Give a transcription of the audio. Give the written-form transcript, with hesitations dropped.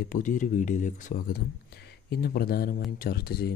പുതിയൊരു വീഡിയോയിലേക്ക് സ്വാഗതം. ഇന്ന് പ്രധാനമായും ചർച്ച ചെയ്യുന്ന